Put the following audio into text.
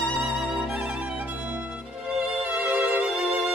(no speech)